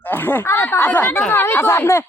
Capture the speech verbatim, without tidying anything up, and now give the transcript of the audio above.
আরে পাগল, না, না, আমি কই। আচ্ছা আপনি।